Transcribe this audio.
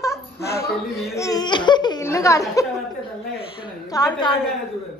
నా పెళ్లి నేను ఇల్లు కాదు. కష్టపడితే నల్లగా అయిపోయినా. కాదు, కాదు. చూడండి.